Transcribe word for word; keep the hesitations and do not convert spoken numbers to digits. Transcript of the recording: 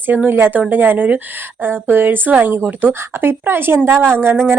ഒന്നും ഇല്ലാത്തതുകൊണ്ട് ഞാനൊരു പേഴ്സ് വാങ്ങി കൊടുത്തു. അപ്പോൾ ഇപ്രാവശ്യം എന്താ വാങ്ങാന്ന് ഇങ്ങനെ.